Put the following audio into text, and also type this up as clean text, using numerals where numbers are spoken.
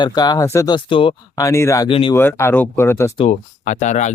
सारखा हसत असतो आणि रागिणीवर आरोप करत असतो. आता.